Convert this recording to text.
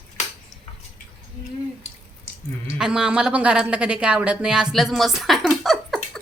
आणि मग आम्हाला पण घरातलं कधी काय आवडत नाही, असलंच मस्त आहे.